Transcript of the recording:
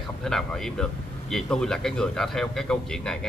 Không thể nào ngồi im được, vì tôi là cái người đã theo cái câu chuyện này.